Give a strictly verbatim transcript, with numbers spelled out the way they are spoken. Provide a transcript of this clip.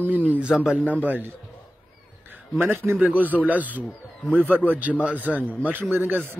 Mini za mbali na mbali. Mana tini mrengo za ulazu mwevadwa jema zanyu. Matu mwerenga.